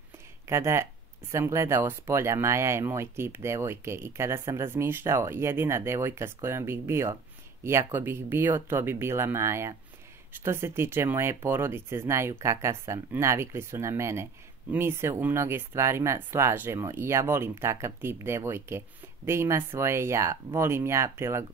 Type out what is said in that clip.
Kada sam gledao s polja, Maja je moj tip devojke i kada sam razmišljao, jedina devojka s kojom bih bio, i ako bih bio, to bi bila Maja. Što se tiče moje porodice, znaju kakav sam, navikli su na mene. Mi se u mnoge stvarima slažemo i ja volim takav tip devojke, da ima svoje ja, volim ja.